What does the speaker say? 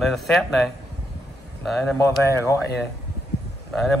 Đây là set này. Đấy, là Bose gọi này. Đấy là.